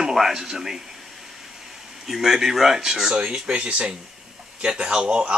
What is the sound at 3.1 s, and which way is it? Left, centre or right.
Speech, right.